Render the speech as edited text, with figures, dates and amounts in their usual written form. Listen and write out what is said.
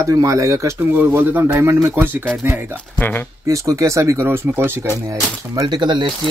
में माल आएगा। कस्टमर को बोल देता हूँ डायमंड में कोई शिकायत नहीं आएगा, पीस को कैसा भी करो उसमें कोई शिकायत नहीं आएगा। उसमें multi colour less.